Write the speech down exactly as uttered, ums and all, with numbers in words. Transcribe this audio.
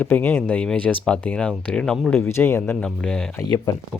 இருப்பீங்க. இந்த இமேஜஸ் பார்த்தீங்கன்னா உங்களுக்கு தெரியும், நம்மளுடைய விஜய் அண்ட் நம்மளுடைய ஐயப்பன்.